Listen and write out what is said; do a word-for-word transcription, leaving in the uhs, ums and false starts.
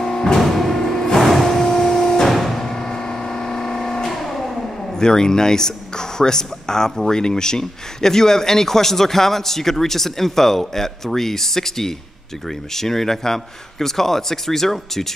Very nice, crisp operating machine. If you have any questions or comments, you could reach us at info at three sixty degree machinery dot com. Give us a call at six three zero, two two